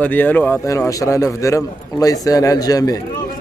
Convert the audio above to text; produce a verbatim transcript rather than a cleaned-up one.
ديالو عاطينو عشرة آلاف درهم، والله يسهل على الجميع.